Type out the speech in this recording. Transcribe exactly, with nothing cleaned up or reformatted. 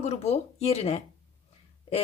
Grubu yerine.